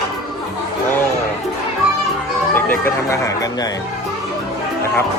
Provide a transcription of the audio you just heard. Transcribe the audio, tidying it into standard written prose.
โอ้ เด็กๆก็ทำอาหารกันใหญ่นะครับ